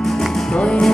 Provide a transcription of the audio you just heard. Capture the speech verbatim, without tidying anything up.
Toinen.